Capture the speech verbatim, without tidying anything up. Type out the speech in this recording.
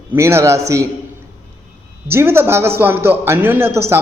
మీనరాశి. జీవిత భాగస్వామితో అన్యోన్యత.